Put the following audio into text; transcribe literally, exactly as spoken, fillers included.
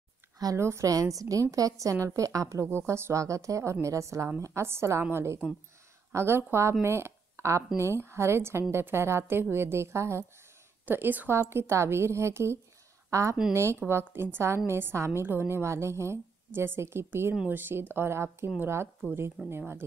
Hello friends, dream fact channel पे आप लोगों का स्वागत है और मेरा सलाम है। अस्सलाम वालेकुम। अगर ख्वाब में आपने हरे झंडे फहराते हुए देखा है तो इस ख्वाब की ताबीर है कि आप नेक वक्त इंसान में शामिल होने वाले हैं, जैसे कि पीर मुर्शिद, और आपकी मुराद पूरी होने वाली।